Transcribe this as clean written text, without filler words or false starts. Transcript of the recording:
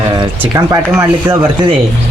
Chicken party ಮಾಡ್ಲಿಕ್ಕೆ ಬರ್ತಿದೆ.